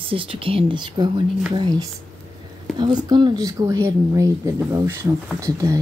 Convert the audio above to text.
Sister Candace, Growing in Grace. I was going to just go ahead and read the devotional for today.